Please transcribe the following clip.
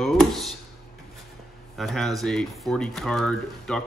That has a 40 card